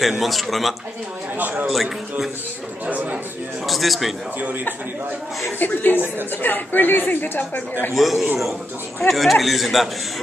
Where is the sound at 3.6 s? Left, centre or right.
Centre.